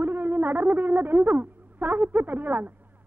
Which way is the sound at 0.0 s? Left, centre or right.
Right.